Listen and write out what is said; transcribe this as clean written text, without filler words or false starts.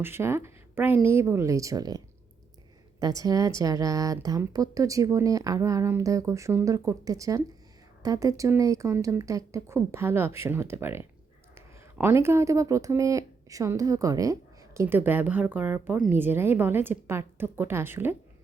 সমস্যা প্রায় নেই বললেই চলে। তাছাড়া যারা দাম্পত্য জীবনে আরও আরামদায়ক ও সুন্দর করতে চান, তাদের জন্য এই কন্ডোমটা একটা খুব ভালো অপশন হতে পারে। অনেকে হয়তো বা প্রথমে সন্দেহ করে, কিন্তু ব্যবহার করার পর নিজেরাই বলে যে পার্থক্যটা আসলে।